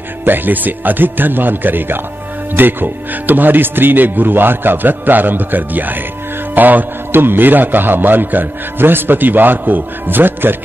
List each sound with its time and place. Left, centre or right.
0.2 s a man's voice: right